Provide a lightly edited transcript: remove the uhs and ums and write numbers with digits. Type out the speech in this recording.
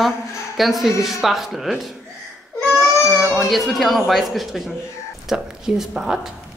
Ganz viel gespachtelt. Und jetzt wird hier auch noch weiß gestrichen. So, hier ist Bad.